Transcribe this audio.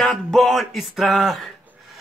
Боль и страх.